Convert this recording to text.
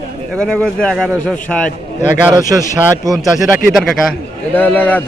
এখানে বলছে 1160। 1160 50। এটা কি ধান কাকা? এটা হলো।